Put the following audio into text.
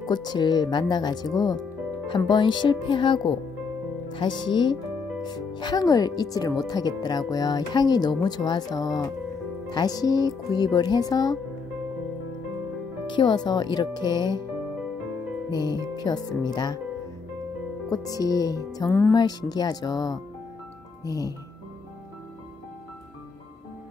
꽃을 만나가지고 한번 실패하고 다시 향을 잊지를 못하겠더라고요. 향이 너무 좋아서 다시 구입을 해서 키워서 이렇게 피웠습니다. 꽃이 정말 신기하죠. 네.